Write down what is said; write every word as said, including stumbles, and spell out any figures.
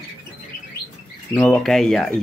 Nuevo que hay ya. Y